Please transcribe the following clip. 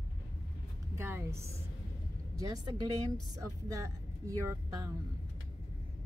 Guys, just a glimpse of the Yorktown.